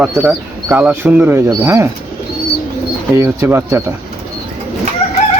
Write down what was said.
বাচ্চাটা কালার সুন্দর হয়ে যাবে। হ্যাঁ, এই হচ্ছে বাচ্চাটা।